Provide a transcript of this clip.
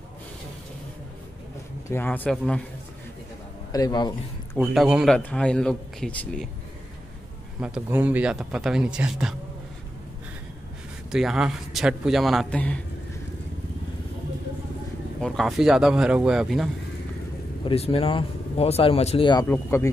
तो यहाँ से अपना, अरे बाबा उल्टा घूम रहा था, इन लोग खींच लिए, मैं तो घूम भी जाता, पता भी नहीं चलता। तो यहाँ छठ पूजा मनाते हैं और काफ़ी ज़्यादा भरा हुआ है अभी ना। और इसमें ना बहुत सारी मछली है, आप लोग को कभी।